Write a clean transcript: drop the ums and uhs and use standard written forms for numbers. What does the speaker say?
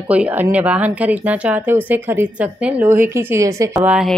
कोई अन्य वाहन खरीदना चाहते हैं उसे खरीद सकते हैं। लोहे की चीजें से हवा है।